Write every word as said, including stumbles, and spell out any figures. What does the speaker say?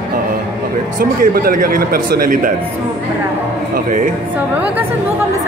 Oo, okay. So magkaiba talaga kayo ng personalidad? Sobra. Okay. Sobra. Magkasundo kami sa